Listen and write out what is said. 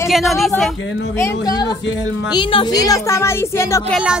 ¿Qué no dice? ¿Qué no vino Gilo si es el más Y no, Gilo estaba diciendo que la